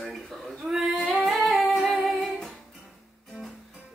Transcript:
Different ways. Rain.